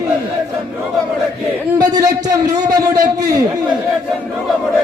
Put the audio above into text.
80 ലക്ഷം രൂപ മുടക്കി.